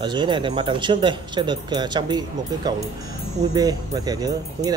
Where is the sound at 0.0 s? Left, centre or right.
Centre.